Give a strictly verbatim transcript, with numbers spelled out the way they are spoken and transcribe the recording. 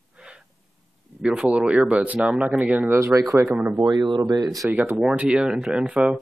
Beautiful little earbuds. Now I'm not gonna get into those right quick. I'm gonna bore you a little bit. So you got the warranty info.